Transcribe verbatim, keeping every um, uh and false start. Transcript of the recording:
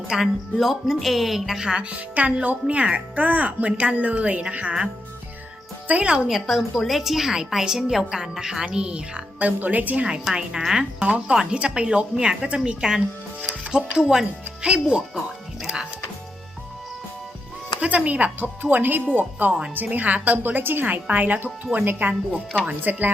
การลบนั่นเองนะคะ การลบเนี่ยก็เหมือนกันเลยนะคะ จะให้เราเนี่ยเติมตัวเลขที่หายไปเช่นเดียวกันนะคะนี่ค่ะ เติมตัวเลขที่หายไปนะเนาะก่อนที่จะไปลบเนี่ยก็จะมีการ ทบทวนให้บวกก่อนเห็นไหมคะ ก็จะมีแบบทบทวนให้บวกก่อนใช่ไหมคะ เติมตัวเลขที่หายไปแล้วทบทวนในการบวกก่อนเสร็จแล้ว